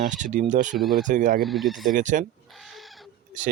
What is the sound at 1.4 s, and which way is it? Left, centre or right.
Speech, centre.